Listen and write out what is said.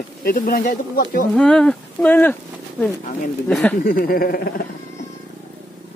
Itu benang itu kuat, Cuk. Mana? Angin tuh.